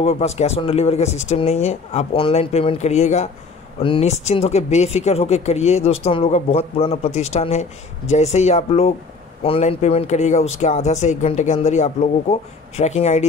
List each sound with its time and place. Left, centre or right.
0.0 s speech: left